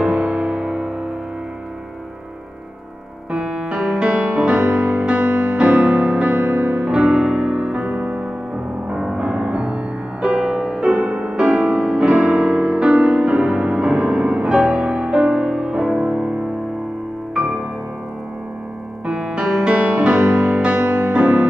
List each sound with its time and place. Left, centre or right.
0.0 s music: centre
3.3 s music: centre
19.0 s music: centre